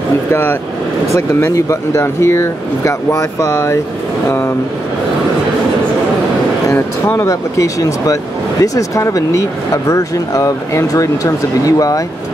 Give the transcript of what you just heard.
You've got, looks like the menu button down here. You've got Wi-Fi, and a ton of applications, but this is kind of a neat version of Android in terms of the UI.